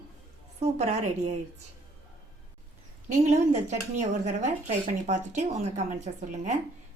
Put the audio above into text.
சூப்பராக ரெடி ஆயிடுச்சு. நீங்களும் இந்த சட்னியை ஒரு தடவை ட்ரை பண்ணி பார்த்துட்டு உங்கள் கமெண்ட்ஸை சொல்லுங்கள்.